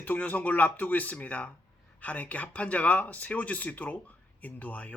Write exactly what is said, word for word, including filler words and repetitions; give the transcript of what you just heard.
대통령 선거를 앞두고 있습니다. 하나님께 합한 자가 세워질 수 있도록 인도하여.